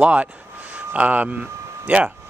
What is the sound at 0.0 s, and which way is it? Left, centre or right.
Speech, right.